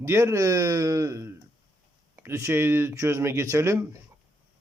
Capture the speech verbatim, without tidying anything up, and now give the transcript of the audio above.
Diğer e, şey çözüme geçelim.